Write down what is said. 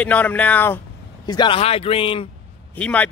Hitting on him now. He's got a high green. He might